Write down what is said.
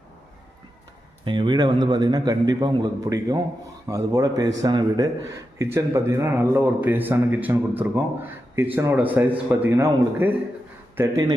எங்கள் வீடை வந்து பார்த்திங்கன்னா கண்டிப்பாக உங்களுக்கு பிடிக்கும். அதுபோல் பேஸான வீடு. கிச்சன் பார்த்திங்கன்னா நல்ல ஒரு பேஸான கிச்சன் கொடுத்துருக்கோம். கிச்சனோட சைஸ் பார்த்திங்கன்னா உங்களுக்கு 13.